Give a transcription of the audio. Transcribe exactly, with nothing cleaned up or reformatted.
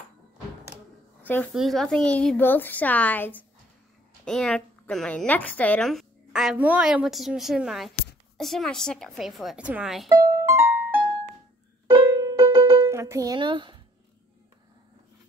So please, I think you use both sides. And my next item, I have more item, which is my, this is my second favorite. It's my, my piano.